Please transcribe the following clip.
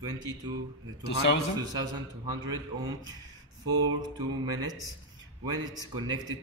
22 2000? 2200 ohm for 2 minutes. When it's connected.